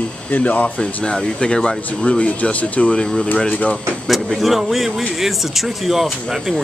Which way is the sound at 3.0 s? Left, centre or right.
Centre.